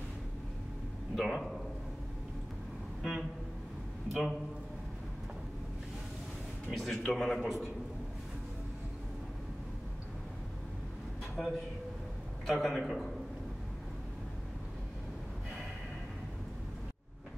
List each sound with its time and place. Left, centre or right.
1.1 s a man's voice: centre
3.0 s vehicle: centre
4.1 s a man's voice: centre
6.7 s a man's voice: centre
11.4 s a man's voice: centre